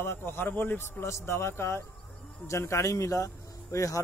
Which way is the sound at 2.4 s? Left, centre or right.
Left.